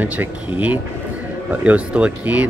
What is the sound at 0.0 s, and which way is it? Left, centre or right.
Speech, centre.